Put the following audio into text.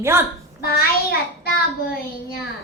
마이 같아 보이냐.